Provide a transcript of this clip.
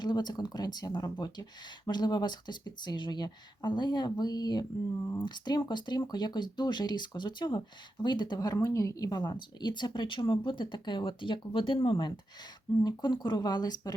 Можливо, це конкуренція на роботі, можливо, вас хтось підсижує, але ви стрімко-стрімко, якось дуже різко з цього вийдете в гармонію і баланс. І це причому буде таке, от як в один момент. Конкурували,